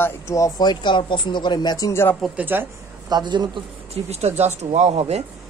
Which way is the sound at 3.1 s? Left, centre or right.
Right.